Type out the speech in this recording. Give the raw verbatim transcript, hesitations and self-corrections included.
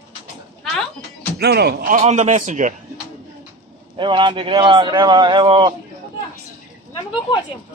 Now? No, no, on, on the messenger. Evo Nandi, greva, greva, evo. Мы выходим.